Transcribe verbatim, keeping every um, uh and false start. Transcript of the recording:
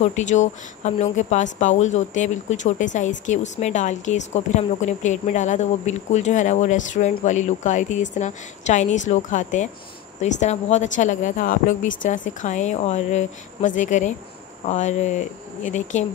छोटी जो हम लोगों के पास बाउल्स होते हैं बिल्कुल छोटे साइज़ के, उसमें डाल के इसको फिर हम लोगों ने प्लेट में डाला, तो वो बिल्कुल जो है ना वो रेस्टोरेंट वाली लुक आ रही थी जिस तरह चाइनीज़ लोग खाते हैं। तो इस तरह बहुत अच्छा लग रहा था। आप लोग भी इस तरह से खाएं और मज़े करें। और ये देखें।